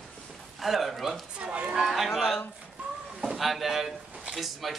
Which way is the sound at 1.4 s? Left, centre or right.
Right.